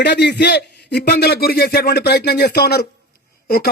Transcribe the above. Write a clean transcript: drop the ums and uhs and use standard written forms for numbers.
విడదీసి ఇబ్బందులకు గురి చేసేటువంటి ప్రయత్నం చేస్తూ ఉన్నారు. ఒక